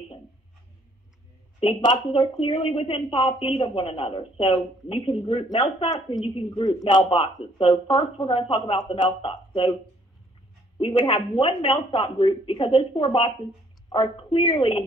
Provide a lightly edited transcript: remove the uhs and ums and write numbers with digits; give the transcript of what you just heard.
These boxes are clearly within 5 feet of one another. So you can group mailstops and you can group mailboxes. So first we're going to talk about the mail stops. So we would have one mail stop group because those four boxes are clearly